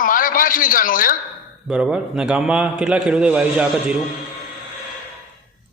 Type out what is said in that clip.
મારે 5 વીઘાનું છે. બરાબર. ને ગામમાં કેટલા ખેડૂતોએ વાવ્યું છે આ વખત જીરું?